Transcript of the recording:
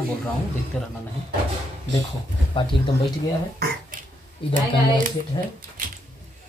बोल रहा हूँ, देखते रहना नहीं। देखो पार्टी एकदम बैठ गया है, इधर कैमरा सेट है।